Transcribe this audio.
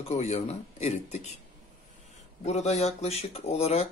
Kakao yağını erittik. Burada yaklaşık olarak